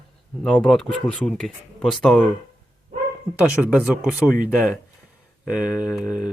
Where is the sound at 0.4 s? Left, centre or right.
Centre.